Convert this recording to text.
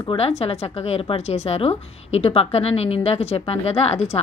కూడా చాలా చక్కగా ఏర్పాటు చేశారు. ఇటు పక్కన నేను ఇందాక చెప్పాను కదా, అది.